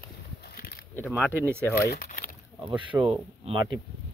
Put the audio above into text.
এটা মাটির নিচে হয়, অবশ্য মাটি।